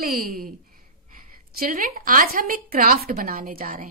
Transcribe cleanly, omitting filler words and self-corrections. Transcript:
Children, आज हम एक क्राफ्ट बनाने जा रहे हैं।